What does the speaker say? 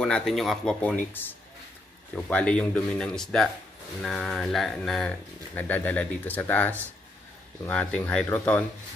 Natin yung aquaponics. So, bali yung dumi ng isda na nadadala dito sa taas. Yung ating hydroton.